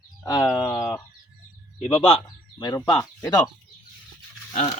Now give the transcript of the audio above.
Ibaba, mayroon pa. Ito.